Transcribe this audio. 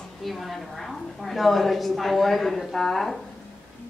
You want it around or just No, like you boil in the back.